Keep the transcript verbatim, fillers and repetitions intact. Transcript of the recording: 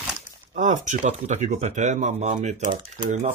A w przypadku takiego P T M-a mamy tak, na